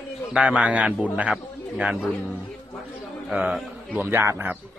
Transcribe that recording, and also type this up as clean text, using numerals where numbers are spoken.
ได้มางานบุญนะครับ งานบุญ รวมญาตินะครับ